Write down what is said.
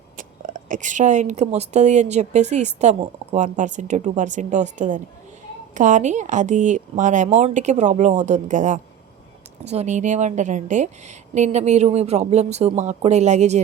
Extra income వస్తుంది అని చెప్పేసి ఇస్తాము, ఒక 1% 2% వస్తుందని. కానీ అది మన అమౌంట్కి ప్రాబ్లం అవుతుంది కదా. సో నేనేమంటానంటే, నిన్న మీరు మీ ప్రాబ్లమ్స్ మాకు కూడా ఇలాగే.